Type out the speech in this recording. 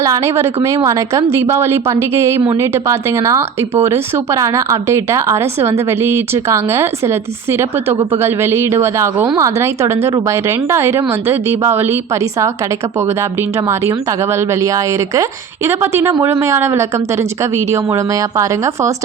அனைவருக்குமே வணக்கம். தீபாவளி பண்டிகையை முன்னிட்டு பார்த்தீங்கன்னா இப்போ ஒரு சூப்பரான அப்டேட்டை அரசு வந்து வெளியிட்டிருக்காங்க. சில சிறப்பு தொகுப்புகள் வெளியிடுவதாகவும் அதனைத் தொடர்ந்து ரூபாய் 2000 வந்து தீபாவளி பரிசாக கிடைக்க போகுது அப்படின்ற மாதிரியும் தகவல் வெளியாகிருக்கு. இதை பற்றின முழுமையான விளக்கம் தெரிஞ்சுக்க வீடியோ முழுமையாக பாருங்கள். ஃபர்ஸ்ட்.